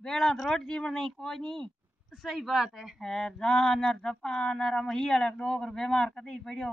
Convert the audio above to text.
बेला तो रोटी जीमण नहीं कोई नी। सही बात है। है जान और जपान और हम ही वाले डोकर बीमार कदी पड़ियो।